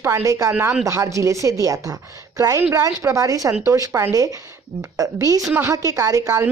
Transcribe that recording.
पांडे का नाम धार जिले से दिया था। क्राइम ब्रांच प्रभारी संतोष पांडे 20 माह के कार्यकाल।